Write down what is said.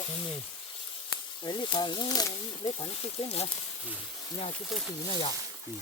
Li thov neb sib sib na, nyaj tsis tau xis na yom.